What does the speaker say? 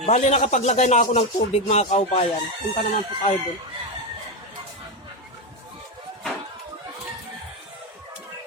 Bali nakapaglagay na ako ng tubig mga kaubayan. Punta naman po tayo doon.